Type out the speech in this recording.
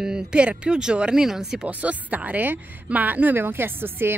Per più giorni non si può sostare, ma noi abbiamo chiesto se